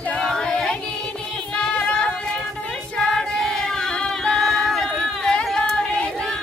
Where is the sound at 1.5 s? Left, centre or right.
Centre.